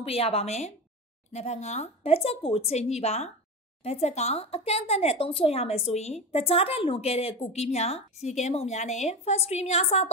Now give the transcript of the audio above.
ပေးရပါမယ်။နံပါတ်5ဘတ်ဂျက်ကိုချိန်ညှိပါ။ဘတ်ဂျက်ကအကန့်အသတ်နဲ့သုံးစွဲရမယ်ဆိုရင်သကြားဓာတ်လွန်ကဲတဲ့ကုကီးများ၊ရေခဲမုန့်များနဲ့ pastry များစား